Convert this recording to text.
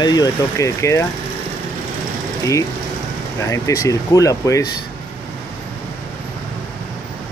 Medio de toque de queda y la gente circula pues.